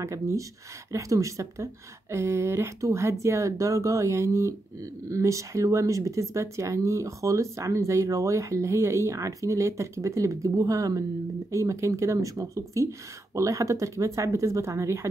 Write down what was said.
عجبنيش، ريحته مش ثابتة، ريحته هادية درجه يعني مش حلوة، مش بتثبت يعني خالص، عامل زي الروايح اللي هي إيه، عارفين اللي هي التركيبات اللي بتجيبوها من اي مكان كده مش موثوق فيه. والله حتى التركيبات ساعات بتثبت عن الريحة.